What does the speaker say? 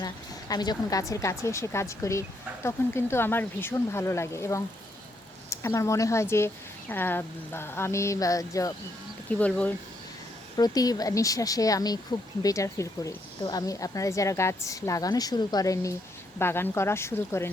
আমি যখন গাছের কাছে এসে কাজ করি তখন কিন্তু আমার ভীষণ ভালো লাগে এবং আমার মনে হয় যে আমি কী বলবো, প্রতি নিঃশ্বাসে আমি খুব বেটার ফিল করি। তো আপনারা যারা গাছ লাগানো শুরু করেননি, বাগান করা শুরু করেন।